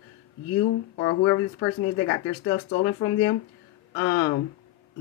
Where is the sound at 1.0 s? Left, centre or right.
Left.